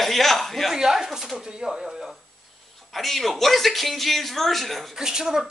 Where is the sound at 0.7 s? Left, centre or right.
Centre.